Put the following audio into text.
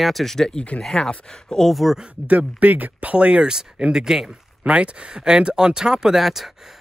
That you can have over the big players in the game, right? And on top of that,